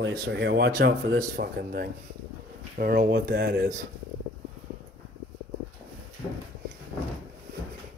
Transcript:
Place right here. Watch out for this fucking thing. I don't know what that is.